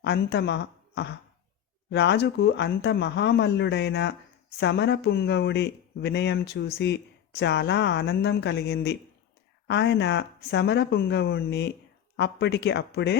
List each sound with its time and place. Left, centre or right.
0.0 s a woman's voice: left